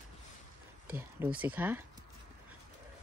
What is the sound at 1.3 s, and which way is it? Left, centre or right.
Speech, centre.